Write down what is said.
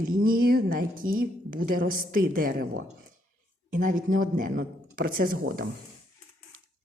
Лінією, на якій буде рости дерево. І навіть не одне, ну про це згодом.